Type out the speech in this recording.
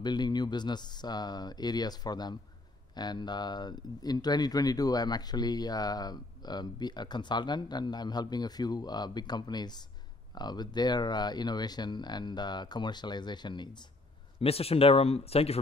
Building new business areas for them. And in 2022, I'm actually a consultant, and I'm helping a few big companies with their innovation and commercialization needs. Mr. Sundaram, thank you for